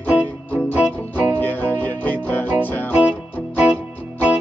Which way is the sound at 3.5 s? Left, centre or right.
Centre.